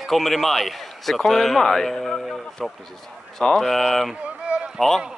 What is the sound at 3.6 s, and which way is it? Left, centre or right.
Speech, centre.